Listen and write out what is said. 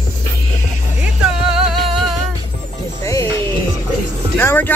Dito! Hey. Now we're